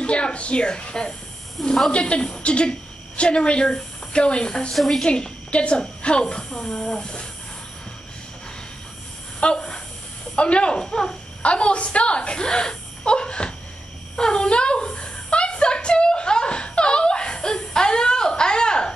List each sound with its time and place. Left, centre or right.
0.0 s speech: left
4.7 s a woman's voice: centre
5.0 s a woman's voice: left
6.5 s speech: centre
9.4 s a sound: left
10.3 s speech: left
11.4 s speech: left
14.1 s a sound: centre